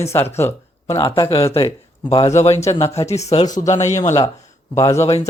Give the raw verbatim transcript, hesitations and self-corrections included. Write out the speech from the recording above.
सारखं. पण आता कळतंय, बाळजाबाईंच्या नखाची सर सुद्धा नाहीये मला. बाळजाबाईंचा.